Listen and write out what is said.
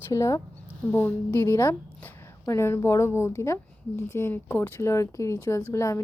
ছিল দিদিরা, মানে বড় বৌদিরা যে করছিল আর কি রিচুয়ালসগুলো। আমি।